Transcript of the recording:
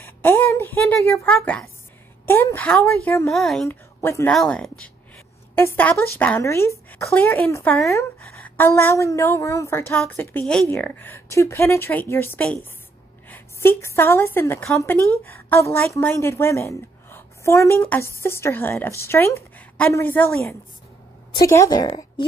and hinder your progress. Empower your mind with knowledge. Establish boundaries, clear and firm, allowing no room for toxic behavior to penetrate your space. Seek solace in the company of like-minded women, forming a sisterhood of strength and resilience. Together, you